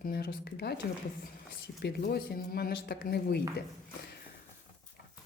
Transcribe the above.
Не розкидати його по всій підлозі, ну, в мене ж так не вийде.